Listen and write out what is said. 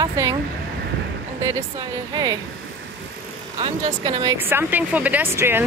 Nothing, and they decided, hey, I'm just gonna make something for pedestrians.